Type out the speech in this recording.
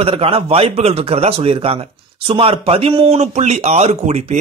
வாய்ப்புகள் இருக்கிறதா சொல்லியிருக்காங்க. சுமார் 13.6 கோடி பேர்.